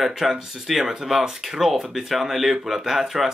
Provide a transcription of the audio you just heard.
Transfersystemet. Det var hans krav för att bli tränare i Liverpool, att det här.